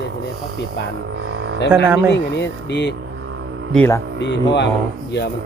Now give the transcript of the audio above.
ทีนี้เขาปิดบานแต่ ถ้าน้ำไม่ นิ่งๆอันนี้ดี ดีละ ดีเพราะว่า อ๋อ เหยื่อมัน